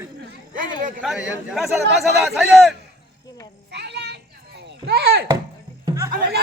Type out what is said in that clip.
பேசாத பேசாத, சைலண்ட். டேய்.